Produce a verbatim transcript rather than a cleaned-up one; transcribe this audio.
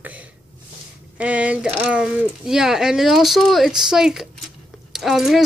And um, yeah, and it also, it's like, um, here's